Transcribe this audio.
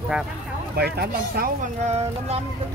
Sao? 7856 bằng 55.